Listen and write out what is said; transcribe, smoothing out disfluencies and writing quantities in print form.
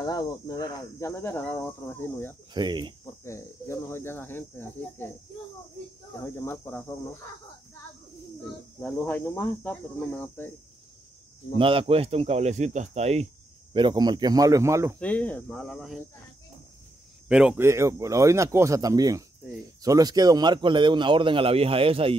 Dado, ya le hubiera dado a otro vecino ya. Sí. Porque yo no soy de esa gente, así que soy de mal corazón, ¿no? Sí. La luz ahí nomás está, pero no me da pena. No. Nada cuesta un cablecito hasta ahí. Pero como el que es malo es malo. Sí, es mala la gente. Pero hay una cosa también. Sí. Solo es que don Marcos le dé una orden a la vieja esa y